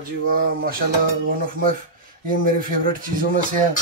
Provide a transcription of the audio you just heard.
जी वाह माशाल्लाह, one of my, ये मेरे फेवरेट चीज़ों में से है।